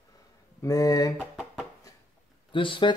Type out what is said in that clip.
Mais de ce fait,